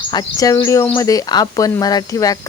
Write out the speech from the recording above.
आजच्या व्हिडिओमध्ये आपण मराठी व्याकरण.